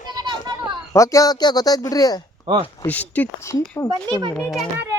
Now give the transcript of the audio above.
Okay okay, ಗೊತ್ತಾಯ್ತು ಬಿಡ್ರಿ. ಇಷ್ಟು ಚೀಪ್.